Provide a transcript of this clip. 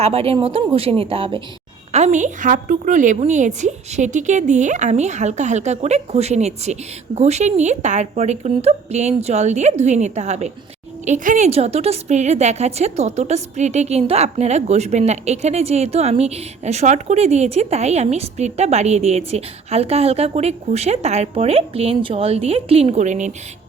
রাবারের মতন ঘষে নিতে হবে। আমি হাফ টুকরো লেবু নিয়েছি, সেটিকে দিয়ে আমি হালকা হালকা করে ঘষে নিচ্ছি। ঘষে নিয়ে তারপরে কিন্তু প্লেন জল দিয়ে ধুয়ে নিতে হবে। এখানে যতটা স্পিডে দেখাচ্ছে ততটা স্পিডে কিন্তু আপনারা ঘষবেন না। এখানে যেহেতু আমি শর্ট করে দিয়েছি তাই আমি স্পিডটা বাড়িয়ে দিয়েছি। হালকা হালকা করে ঘষে তারপরে প্লেন জল দিয়ে ক্লিন করে নিন।